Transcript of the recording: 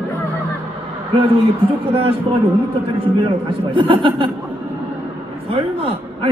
그래가지고 이게 부족하다 싶어가지고 5m짜리 준비하라고 다시 말씀드렸어요. 설마. 아니.